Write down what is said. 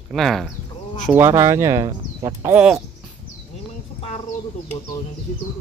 Kena. Suaranya letok. Memang separuh tuh botolnya di situ.